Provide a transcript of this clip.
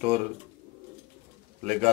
Legat.